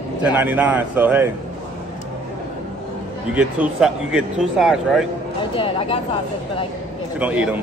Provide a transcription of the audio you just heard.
$10.99. So hey, you get two sides, right? I did. I got sausage, but I She don't eat them.